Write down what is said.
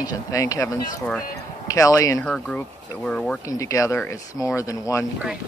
And thank heavens for Kelly and her group that we're working together. It's more than one group.